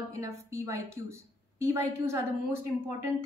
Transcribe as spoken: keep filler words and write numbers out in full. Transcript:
Enough P Y Qs. P Y Qs are the most important.